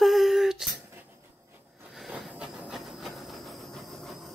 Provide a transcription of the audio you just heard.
It.